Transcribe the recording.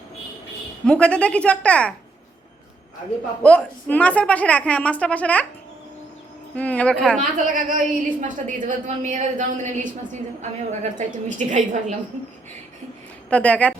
মুখে দে কিছু একটা। ও মাছের পাশে রাখ, হ্যাঁ মাছটা পাশে রাখ। এবার খা। মাছ আলা কাকা ওই ইলিশ মাছটা দিয়েছে, বলে তোমার মেয়েরা জন্মদিনে ইলিশ মাছ নিয়ে যাও। আমি আবার কাকার চাইতে মিষ্টি খাই ধরলাম। তা দেখ।